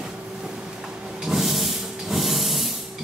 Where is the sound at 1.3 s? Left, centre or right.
Centre.